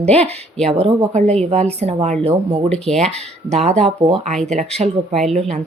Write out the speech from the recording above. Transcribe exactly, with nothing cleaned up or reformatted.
ఎవరో ఒకళ్ళు ఇవ్వాల్సిన వాళ్ళు మొగుడికే దాదాపు ఐదు లక్షల రూపాయలు లంచం.